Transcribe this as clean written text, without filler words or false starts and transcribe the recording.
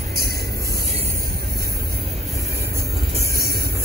(no speech)